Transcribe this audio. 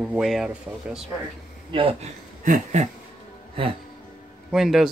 Way out of focus. Yeah. Windows.